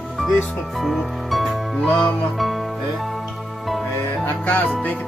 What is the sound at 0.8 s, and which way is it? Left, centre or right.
Music, centre.